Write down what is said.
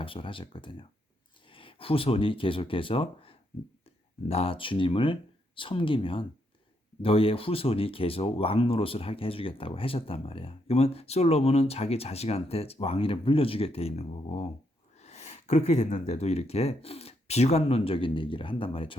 약속을 하셨거든요. 후손이 계속해서 나 주님을 섬기면 너의 후손이 계속 왕노릇을 하게 해주겠다고 하셨단 말이야. 그러면 솔로몬은 자기 자식한테 왕위를 물려주게 돼 있는 거고, 그렇게 됐는데도 이렇게 비관론적인 얘기를 한단 말이에요.